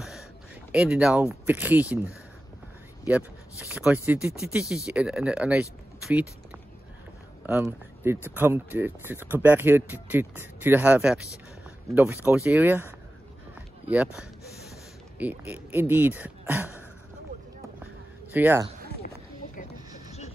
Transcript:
And now vacation. Yep, because this is a nice treat. To come back here to the Halifax, Nova Scotia area. Yep, indeed. So yeah.